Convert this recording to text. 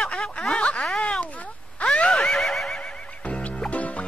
อ้าวอ้าวอ้าว